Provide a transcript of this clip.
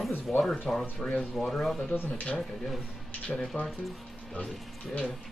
His water taunts where he has his water out, that doesn't attack, I guess. It's got hitboxes? Does it? Yeah.